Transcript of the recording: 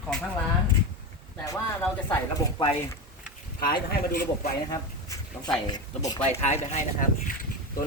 ของทางร้าน แต่ว่าเราจะใส่ระบบไฟ ท้ายไปให้มาดูระบบไฟนะครับเราใส่ระบบไฟท้ายไปให้นะครับ ตัว